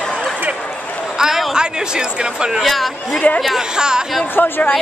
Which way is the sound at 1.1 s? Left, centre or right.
Centre.